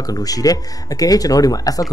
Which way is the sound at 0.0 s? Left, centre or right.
Left.